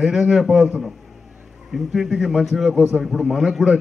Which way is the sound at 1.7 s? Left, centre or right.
Centre.